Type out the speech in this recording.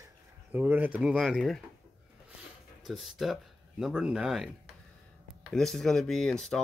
So we're gonna have to move on here to step number 9. And this is gonna be